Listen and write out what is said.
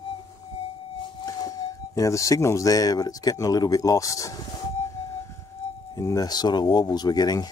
Yeah, the signal's there, but it's getting a little bit lost in the sort of warbles we're getting.